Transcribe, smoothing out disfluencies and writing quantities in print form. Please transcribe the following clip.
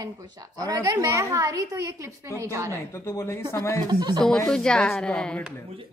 10 pushups. और अगर मैं हारी तो ये क्लिप्स पे नहीं जा रहा है। तो तू बोलेगी समय तो जा रहा है।